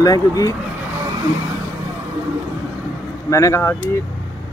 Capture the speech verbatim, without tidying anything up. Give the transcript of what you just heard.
रहे हैं क्योंकि मैंने कहा कि।